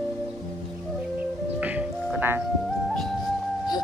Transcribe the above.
កូនណា។